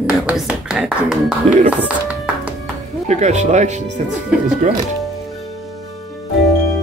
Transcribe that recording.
And that was the crackling. Beautiful. Congratulations. That was great.